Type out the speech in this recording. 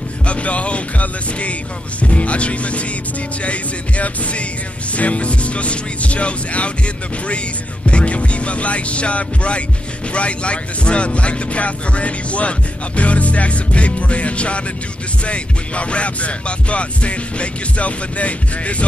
Of the whole color scheme. I dream of teams, DJs and MCs. San Francisco street shows out in the breeze, making me my light shine bright, bright like the sun, light the path for anyone. I'm building stacks of paper and trying to do the same with my raps and my thoughts, saying make yourself a name. There's